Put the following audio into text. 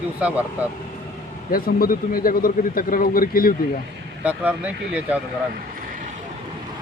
दिवसा भरतात. या संबंधित तुम्ही याच्या अगोदर कधी तक्रार वगैरे केली होती का? तक्रार नाही केली याच्या अगोदर आम्ही.